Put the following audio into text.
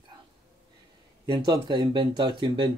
Y entonces he inventado este invento.